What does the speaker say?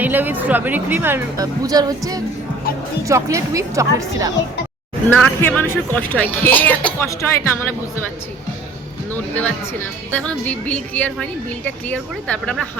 Vanilla with strawberry cream, আর পূজার হচ্ছে chocolate with chocolate syrup. না খেয়ে মানুষের কষ্ট হয়, খেয়ে এত কষ্ট হয় এটা আমরা বুঝতে পারছি, নড়তে পারছি না। এখনো বিল ক্লিয়ার হয়নি, বিলটা ক্লিয়ার করে তারপরে আমরা।